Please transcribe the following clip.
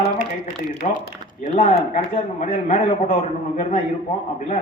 கை தட்டுகின்றோம். எல்லாம் கடைசியாக இந்த மரியாதை மேடையில் போட்ட ஒரு 2-3 பேர் தான் இருப்போம். அப்படிலாம்.